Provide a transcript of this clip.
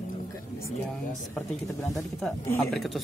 Yang seperti kita bilang tadi, kita hampir.